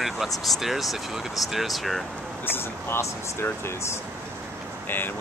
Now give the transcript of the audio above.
About some stairs. If you look at the stairs here, this is an awesome staircase. And